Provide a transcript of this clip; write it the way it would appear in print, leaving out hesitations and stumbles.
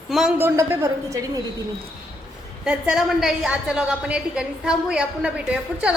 मग दोन डबे भरून खिचडी नेली तिने. तर चला मंडळी, आजचा व्लॉग आपण या ठिकाणी थांबूया. पुन्हा भेटूया पुढच्या.